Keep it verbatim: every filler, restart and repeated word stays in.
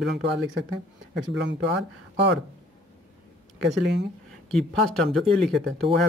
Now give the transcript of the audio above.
Belong to are लिख सकते हैं, x belong to are. और कैसे लिखेंगे कि फर्स्ट टर्म जो ए लिखे थे तो वो है।